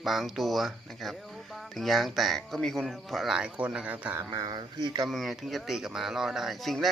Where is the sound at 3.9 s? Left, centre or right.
Right.